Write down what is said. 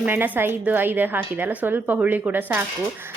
ಮೆಣಸು 5 5 ಹಾಕಿದಲ್ಲ, ಸ್ವಲ್ಪ ಹುಳಿ ಕೂಡ ಸಾಕು.